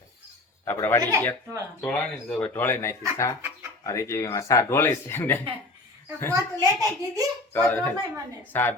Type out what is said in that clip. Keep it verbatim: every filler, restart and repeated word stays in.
આપણે વાડી ગયા ઢોળાની, જો ભાઈ ઢોળી નાખી સા. અરે કેવીમાં સા ઢોળી છે ને. પોતું લેતા દીદી. તો પોતું મને. સા.